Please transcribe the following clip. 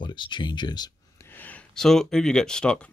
what its change is. So if you get stuck,